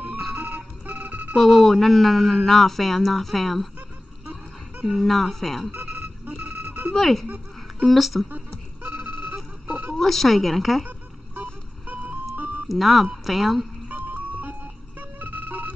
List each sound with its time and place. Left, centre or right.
0.4 s a sound: right
1.3 s speech: centre
4.8 s speech: centre
5.7 s a sound: right
7.0 s speech: centre
8.8 s telephone: right
9.9 s speech: centre
12.6 s speech: centre
13.8 s a sound: right